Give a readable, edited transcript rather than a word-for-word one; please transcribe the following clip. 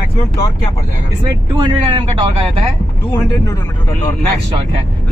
Maximum torque क्या पड़ जाएगा? इसमें 200 Nm का टॉर्क आ जाता है। 200 न्यूटन मीटर का torque. Max torque है।